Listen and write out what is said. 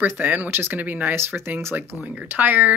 Thin, which is going to be nice for things like gluing your tires.